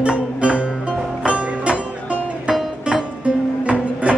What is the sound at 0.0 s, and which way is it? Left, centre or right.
Music, right.